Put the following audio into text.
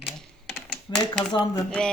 Ve kazandın. Ve.